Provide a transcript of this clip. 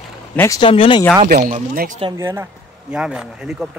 Next time जो है ना यहाँ पे आऊँगा, नेक्स्ट टाइम जो है ना यहाँ पे आऊँगा हेलीकॉप्टर।